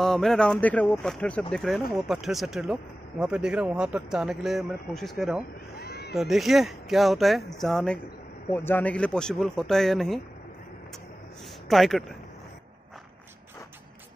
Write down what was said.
मैंने राउंड देख रहा हूँ, वो पत्थर सब देख रहे हैं ना, वो पत्थर सत्थर लोग वहाँ पे देख रहे हैं, वहाँ तक जाने के लिए मैं कोशिश कर रहा हूँ। तो देखिए क्या होता है, जाने के लिए पॉसिबल होता है या नहीं, ट्राई करते हैं।